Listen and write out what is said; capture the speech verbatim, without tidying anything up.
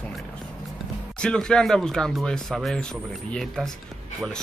Con ellos. Si lo que anda buscando es saber sobre dietas, cuáles